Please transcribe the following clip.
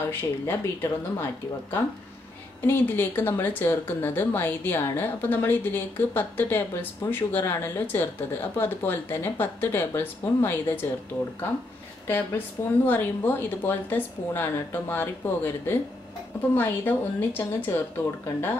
ആവശ്യമില്ല, ബീറ്ററൊന്ന് മാറ്റി വെക്കാം. ഇനി ഇതിലേക്ക് നമ്മൾ ചേർക്കുന്നത് മൈദയാണ്. അപ്പോൾ നമ്മൾ ഇതിലേക്ക് 10 table spoon sugar ആണല്ലോ ചേർത്തത്. അപ്പോൾ അതുപോലെ തന്നെ 10 ടേബിൾ സ്പൂൺ മൈദ ചേർത്ത് കൊടുക്കാം. ടേബിൾ സ്പൂൺ എന്ന് പറയുമ്പോൾ ഇതുപോലത്തെ സ്പൂണാണ് കേട്ടോ, മാറിപ്പോകരുത്. അപ്പോൾ മൈദ ഒന്നിച്ചങ്ങ് ചേർത്ത് കൊടുക്കണ്ട.